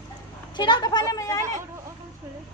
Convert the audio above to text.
ခြေတော့တစ်ဖက်နဲ့မရိုင်းနဲ့။